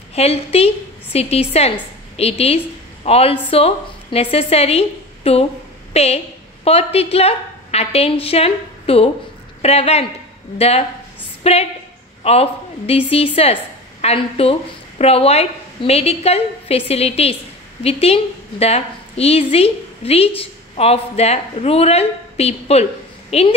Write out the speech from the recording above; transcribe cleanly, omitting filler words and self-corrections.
Healthy citizens. It is also necessary to pay particular attention to prevent the spread of diseases and to provide medical facilities within the easy reach of the rural people. In